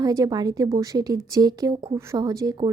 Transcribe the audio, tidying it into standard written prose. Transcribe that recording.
হয় যে বাড়িতে বসে এটি যে কেউ খুব সহজেই করে।